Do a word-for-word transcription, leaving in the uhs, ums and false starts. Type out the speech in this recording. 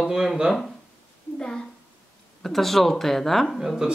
Надуем, да? Да. Это желтые, да? Это.